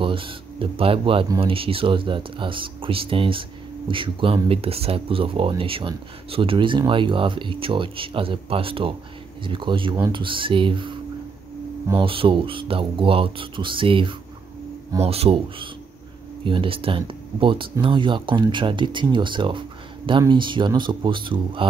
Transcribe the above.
Because the Bible admonishes us that as Christians, we should go and make disciples of all nations. So the reason why you have a church as a pastor is because you want to save more souls that will go out to save more souls. You understand? But now you are contradicting yourself. That means you are not supposed to have.